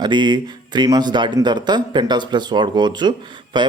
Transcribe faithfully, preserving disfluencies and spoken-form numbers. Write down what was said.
అది three months దాటిన తర్వాత పెంటాస్ ప్లస్ వాడుకోవచ్చు. ఫైవ్.